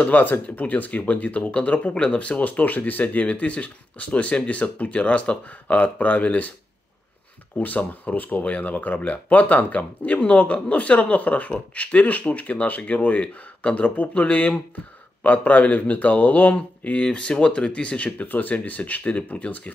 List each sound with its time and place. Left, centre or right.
0.1 s speech: left
7.5 s speech: left
15.2 s speech: left
17.0 s speech: left
18.2 s speech: left